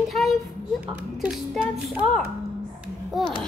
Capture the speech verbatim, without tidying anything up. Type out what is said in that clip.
Entire the steps up. Ugh.